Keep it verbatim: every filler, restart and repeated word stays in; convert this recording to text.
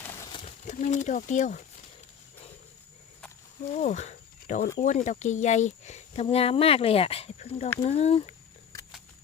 ทำไมมีดอกเดียว โอ้ ดอกอ้วนๆดอกใหญ่ๆงามๆมากเลยอะเพิ่งดอกนึง